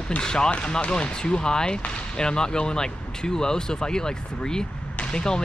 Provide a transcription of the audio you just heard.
Open shot. I'm not going too high and I'm not going like too low. So if I get like 3, I think I'll